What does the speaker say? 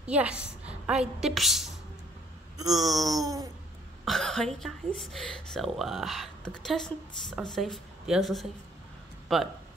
Yes, I did. Hi guys. So, the contestants are safe, the others are safe, but.